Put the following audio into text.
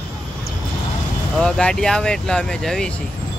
હવે ગાડી આવે એટલે અમે જવી છીએ.